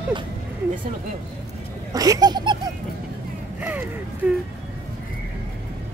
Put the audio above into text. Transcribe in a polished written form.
Ese lo veo.